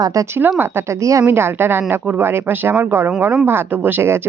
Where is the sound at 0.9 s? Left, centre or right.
Right.